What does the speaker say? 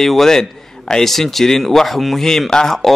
Wadeen aysan jirin wax muhiim ah oo.